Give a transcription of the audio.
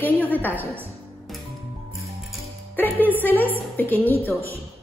Pequeños detalles. Tres pinceles pequeñitos.